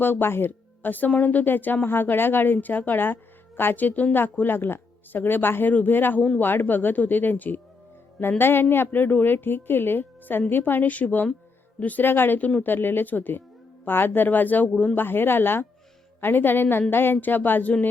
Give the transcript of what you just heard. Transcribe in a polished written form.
बघ बाहेर, असं म्हणून तो त्याच्या महागड्या गाडीच्या कडा काचेतून दाखवू लागला. सगळे बाहेर उभे राहून वाट बघत होते त्यांची. नंदा यांनी आपले डोळे ठीक केले. संदीप आणि शुभम दुसऱ्या गाडीतून उतरलेलेच होते. पार्थ दरवाजा उघडून बाहेर आला आणि त्याने नंदा यांच्या बाजूने.